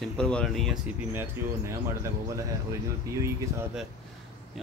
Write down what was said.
Simple वाला नहीं है, CP max जो नया मॉडल है वो वाला है, ओरिजिनल POE के साथ है।